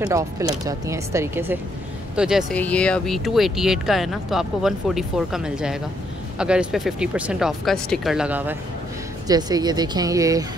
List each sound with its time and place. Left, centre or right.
0.0 s speech: centre